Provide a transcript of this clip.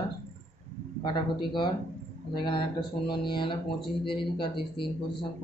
কাটাকুটি কর। সেখানে একটা শূন্য নিয়ে এলে 25 দিয়ে যদি কাটিস, 3 25।